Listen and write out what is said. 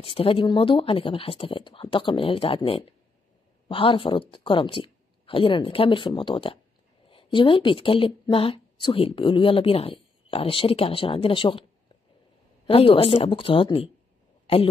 تستفادي من الموضوع أنا كمان هستفاد وهنتقم من عيلة عدنان وهعرف أرد كرامتي. خلينا نكمل في الموضوع ده. جمال بيتكلم مع سهيل بيقول له يلا بينا على الشركة علشان عندنا شغل. أيوه، قال له أبوك طردني. قال له.